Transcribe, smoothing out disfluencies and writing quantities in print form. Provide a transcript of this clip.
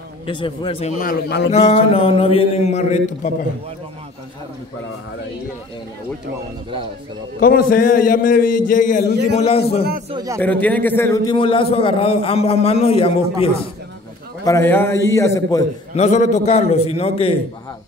Que se esfuercen más los No, no vienen más retos, papá. Para bajar ahí en la última o en la grada se va a Como sea, ya me llegue al último lazo, pero tiene que ser el último lazo agarrado ambas manos y ambos pies. Para allá, allí ya se puede. No solo tocarlo, sino que...